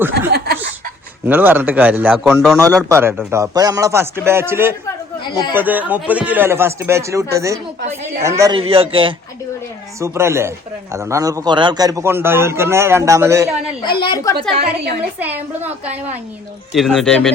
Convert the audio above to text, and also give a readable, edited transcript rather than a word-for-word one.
നിങ്ങൾ പറഞ്ഞിട്ട് കാര്യമില്ല, കൊണ്ടോണോലോട് പറയട്ടെ കേട്ടോ. അപ്പൊ നമ്മളെ ഫസ്റ്റ് ബാച്ചില് 30 കിലോ അല്ലേ ഫസ്റ്റ് ബാച്ചിൽ വിട്ടത്? എന്താ റിവ്യൂ ഒക്കെ? സൂപ്പർ അല്ലേ? അതുകൊണ്ടാണ് ഇപ്പൊ കുറെ ആൾക്കാർ ഇപ്പൊ കൊണ്ടുപോയവർക്ക് തന്നെ രണ്ടാമത്. എല്ലാരും കുറച്ച് ആൾക്കാരൊക്കെ നമ്മള് സാമ്പിൾ നോക്കാൻ വാങ്ങിയിരുന്നു. 250.